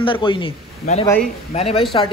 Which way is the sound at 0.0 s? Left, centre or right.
Centre.